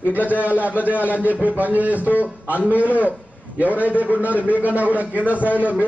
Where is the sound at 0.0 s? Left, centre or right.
Right.